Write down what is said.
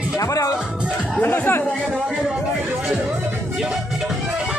यहाँ पर आओ। अंदर सर।